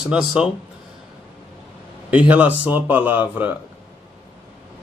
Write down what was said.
Vacinação. Em relação à palavra